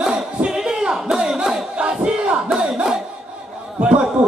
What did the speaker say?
शिर्डीला नाही नाही. काशीला नाही नाही. फटू.